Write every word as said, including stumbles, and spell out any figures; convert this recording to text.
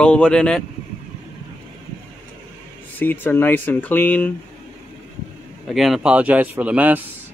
Wood in it. Seats are nice and clean. Again, apologize for the mess.